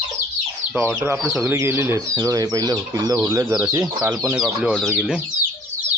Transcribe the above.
तर ऑर्डर आपले सगळे गेलेले आहेत. हे बघा, हे पहिले पिल्लं उरले आहेत जराशी. काल पण एक आपली ऑर्डर केली.